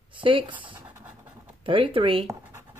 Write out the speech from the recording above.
6, 33.